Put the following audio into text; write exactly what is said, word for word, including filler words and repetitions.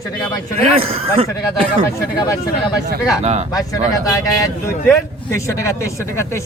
টাকা, বাইশশো টাকা, বাইশশো টাকা জায়গা, বাইশশো টাকা, বাইশশো টাকা, বাইশশো টাকা, বাইশশো টাকা জায়গা, এক দুই তিন, তেইশশো টাকা, তেইশশো টাকা, তেইশশো।